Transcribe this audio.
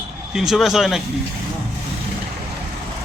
300 বেচা হয় নাকি?